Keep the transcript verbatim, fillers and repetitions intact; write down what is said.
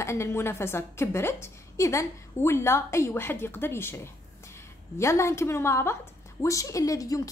ان المنافسة كبرت، إذا ولا اي واحد يقدر يشريه. يلا نكملوا مع بعض. والشيء الذي يمكن.